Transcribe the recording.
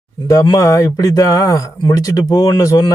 இந்த அம்மா இப்படி தான் முடிச்சுட்டு போன்னு சொன்ன.